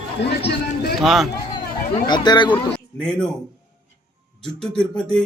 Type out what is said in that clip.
కత్తెర గుర్తు. నేను జుట్టు తిరుపతి.